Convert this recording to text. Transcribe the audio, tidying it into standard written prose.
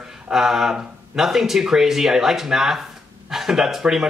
Nothing too crazy. I liked math. That's pretty much